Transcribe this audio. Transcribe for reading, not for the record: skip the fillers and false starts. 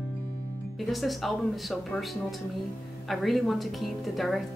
Because this album is so personal to me, I really want to keep the direct